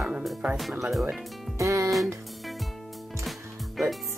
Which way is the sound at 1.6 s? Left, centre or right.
Right.